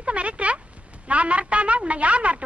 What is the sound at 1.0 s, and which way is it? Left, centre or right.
A woman's voice, right.